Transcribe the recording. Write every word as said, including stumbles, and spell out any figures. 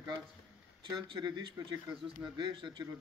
Legați, Cel ce ridici pe cei căzuți, nădejdea celor.